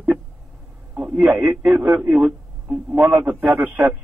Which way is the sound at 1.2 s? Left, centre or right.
Centre.